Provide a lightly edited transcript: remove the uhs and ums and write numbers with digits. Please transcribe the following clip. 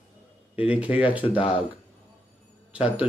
রেখে গেছো দাগ। ছাত্র।